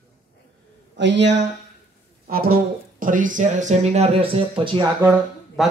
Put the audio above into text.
અહીંયા આપણો ફરી સેમિનાર રહેશે, પછી આગળ.